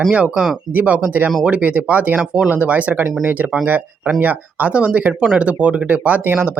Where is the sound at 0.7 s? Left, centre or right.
Right.